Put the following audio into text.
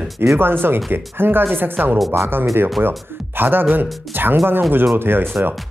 일관성 있게 한 가지 색상으로 마감이 되었고요. 바닥은 장방형 구조로 되어 있어요.